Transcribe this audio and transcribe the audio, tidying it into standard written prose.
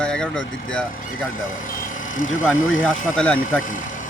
11টার দিক দিয়ে এই কাজটা হয়, কিন্তু আমি ওই হাসপাতালে আমি থাকি।